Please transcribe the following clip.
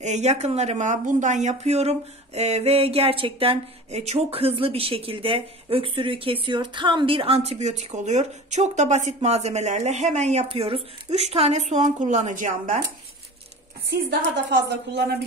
Yakınlarıma bundan yapıyorum ve gerçekten çok hızlı bir şekilde öksürüğü kesiyor. Tam bir antibiyotik oluyor. Çok da basit malzemelerle hemen yapıyoruz. 3 tane soğan kullanacağım ben. Siz daha da fazla kullanabilirsiniz.